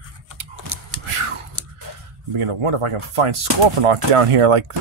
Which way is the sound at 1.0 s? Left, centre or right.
Right.